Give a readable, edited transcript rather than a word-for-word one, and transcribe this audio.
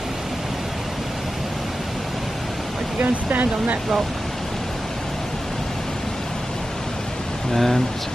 I could go and stand on that rock. It's